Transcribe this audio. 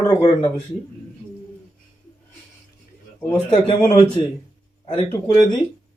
Order করেন না বেশি। অবস্থা কেমন হয়েছে? আর একটু করে দিই।